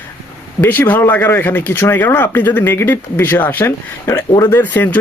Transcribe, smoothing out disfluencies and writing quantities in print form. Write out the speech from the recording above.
বেশি ভালো লাগারও এখানে কিছু নাই, কারণ আপনি যদি নেগেটিভ বিষয়ে আসেন, ওদের সেঞ্চুরি।